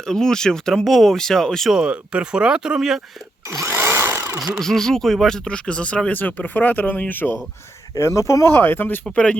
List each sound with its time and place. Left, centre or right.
0.0 s speech: centre
1.7 s speech: centre
3.7 s a sound: right
4.6 s speech: centre
5.5 s speech: left
6.1 s speech: left
7.9 s speech: left
8.5 s speech: left
9.1 s speech: left